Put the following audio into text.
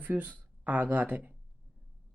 Confuse ആകാതെ.